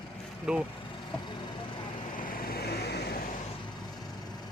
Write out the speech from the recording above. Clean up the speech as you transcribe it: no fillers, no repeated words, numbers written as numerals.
ดู